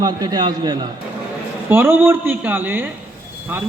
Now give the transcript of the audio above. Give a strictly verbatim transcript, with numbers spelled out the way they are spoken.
মার্কেটে আসবে না। পরবর্তীকালে।